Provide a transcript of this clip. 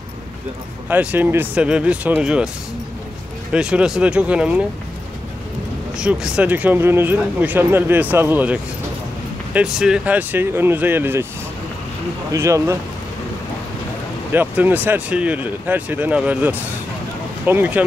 Her şeyin bir sebebi sonucu var. Ve şurası da çok önemli. Şu kısacık ömrünüzün mükemmel bir hesabı olacak. Hepsi, her şey önünüze gelecek. Yüce Allah yaptığımız her şeyi görüyor. Her şeyden haberdar. O mükemmel.